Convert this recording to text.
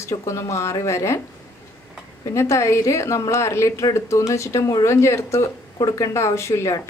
ഒക്കെ ഒന്ന് മാറി വരാൻ. പിന്നെ തൈര് നമ്മൾ 1/2 ലിറ്റർ എടുത്തു എന്ന് വെച്ചിട്ട് മുഴുവൻ ചേർത്ത് കൊടുക്കേണ്ട ആവശ്യമില്ല കേട്ടോ.